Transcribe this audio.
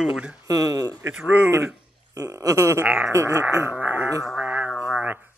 Rude. It's rude.